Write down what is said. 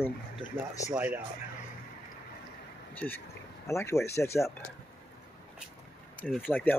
Does not slide out. Just, I like the way it sets up. And it's like that.